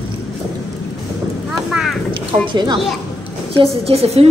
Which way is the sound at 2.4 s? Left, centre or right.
Centre.